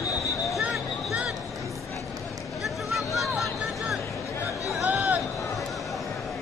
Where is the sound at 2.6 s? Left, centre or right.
Centre.